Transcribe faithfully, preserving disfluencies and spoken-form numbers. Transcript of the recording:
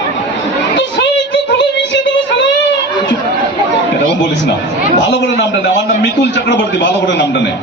তো সবাই তো ধুলো মিশিয়ে দেবো শালা। এরকম বলিস না, ভালো করে নামটা নে। আমার নাম মিতুল চক্রবর্তী, ভালো করে নামটা নে।